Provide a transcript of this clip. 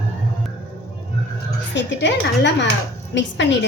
சேர்த்துட்டு நல்லா மிக்ஸ் பண்ணிவிடுங்க.